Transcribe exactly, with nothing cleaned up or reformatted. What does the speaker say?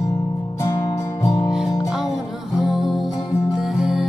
I wanna hold them.